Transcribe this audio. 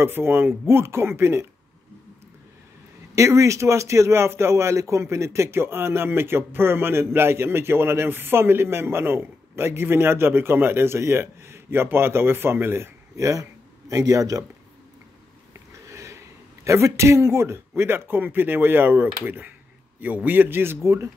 Work fi one good company. It reach to a stage where after a while the company tek yuh on and mek yuh permanent, like mek yuh one a dem family member now. By giving yuh a job, it come like dem seh, yeah, you're part of a family, yeah, and give yuh a job. Everything good with that company weh yuh a work with. Your wages good.